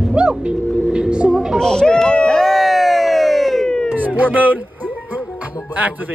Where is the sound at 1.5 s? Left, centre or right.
Centre.